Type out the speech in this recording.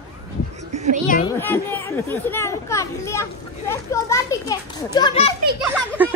नहीं आई, किसने काट लिया? 14 टीके, 14 टीके लग।